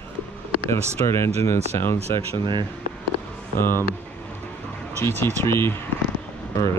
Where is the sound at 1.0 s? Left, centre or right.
Left.